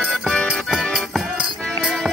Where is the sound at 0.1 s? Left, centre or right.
Centre.